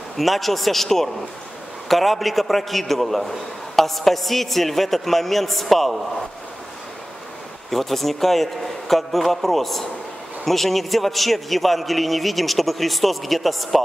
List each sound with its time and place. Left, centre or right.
0.2 s a man's voice: centre
7.7 s a man's voice: centre